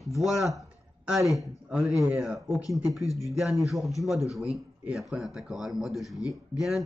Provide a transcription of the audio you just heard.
Voilà. Allez, on est au Quinté Plus du dernier jour du mois de juin. Et après, on attaquera le mois de juillet, bien.